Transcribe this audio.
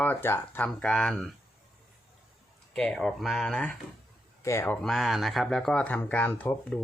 ก็จะทำการ แกะออกมานะ แกะออกมานะครับ แล้วก็ทำการทบดู